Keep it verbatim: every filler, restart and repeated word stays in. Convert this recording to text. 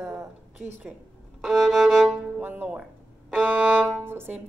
The G string, one lower. So same.